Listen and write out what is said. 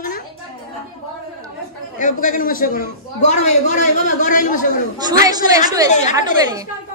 এবার পোকাকে নমস্কার করো। গড় হয়ে, গড় হয়ে বাবা, গড় হয়ে নমস্কার করো। শুয়ে শুয়ে শুয়ে শুয়ে হাঁটু গেড়ে।